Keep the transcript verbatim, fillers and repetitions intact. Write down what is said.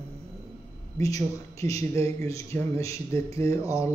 Birçok kişide gözüken ve şiddetli ağrılar.